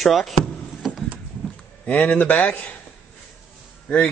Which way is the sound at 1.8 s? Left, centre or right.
Left.